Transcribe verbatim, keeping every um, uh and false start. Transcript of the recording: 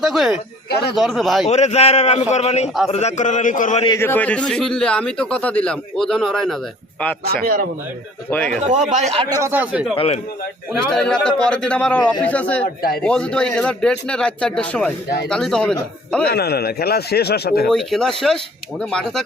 দেখবে ওরে ধরবে ভাই। ওরে যায় আর আমি করবানি, ওরে যা করার আমি করবানি, এই যে কই দিচ্ছি। তুমি শুনলে আমি তো কথা দিলাম, ও যেন ওরাই না যায়। আচ্ছা, হয়ে গেছে। ও ভাই, আরেকটা কথা আছে। বলেন। উনিশ তারিখ রাতে পরের দিন আমার অফিস আছে। ও যদি ওই খেলার ডেট নেয় রাত চারটের সময়, তাহলে তো হবে না। হবে? না না না না, খেলা শেষ হওয়ার সাথে ওই খেলা শেষ, ওদের মাঠে থাক।